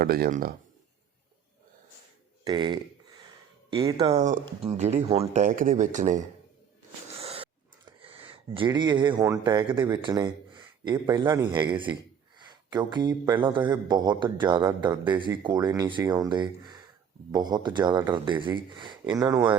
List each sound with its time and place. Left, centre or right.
0.0 s speech: right
2.4 s speech: centre
7.2 s dog: right
7.9 s speech: right